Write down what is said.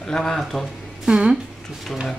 Lavato. Tutto.